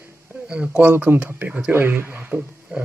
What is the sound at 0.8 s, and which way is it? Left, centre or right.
Speech, right.